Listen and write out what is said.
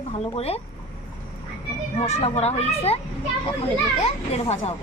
ভালো করে মশলা ভরা হয়েছে, এখন এগুলোকে তেল ভাজা হবে।